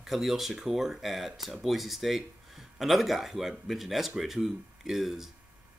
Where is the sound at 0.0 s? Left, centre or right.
Centre.